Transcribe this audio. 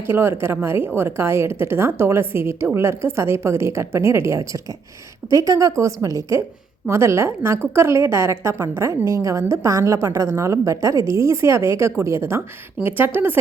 Kilo இருக்கிற மாதிரி ஒரு காயை எடுத்துகிட்டு தான் தோலை சீவிட்டு உள்ளே இருக்க சதை பகுதியை கட் பண்ணி ரெடியாக வச்சுருக்கேன். பீக்கங்காய் கோஸ்மல்லிக்கு முதல்ல நான் குக்கர்லேயே டைரெக்டாக பண்ணுறேன். நீங்கள் வந்து பேனில் பண்ணுறதுனாலும் பெட்டர். இது ஈஸியாக வேகக்கூடியது தான். நீங்கள் சட்டுன்னு.